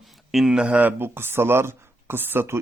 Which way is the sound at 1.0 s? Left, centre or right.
Right.